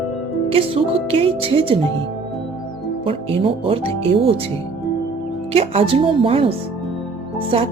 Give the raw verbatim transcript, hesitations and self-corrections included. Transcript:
કે સુખ ક્યાંય છે જ નહીં, પણ એનો અર્થ એવો છે કે આજનો માણસ.